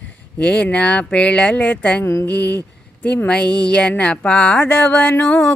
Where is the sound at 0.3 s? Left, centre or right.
Centre.